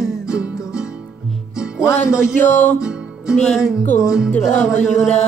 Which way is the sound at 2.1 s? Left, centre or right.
Left.